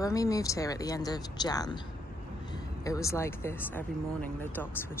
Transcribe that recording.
When we moved here at the end of Jan, it was like this every morning. The docks were